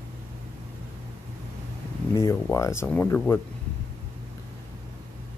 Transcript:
Neowise. I wonder what.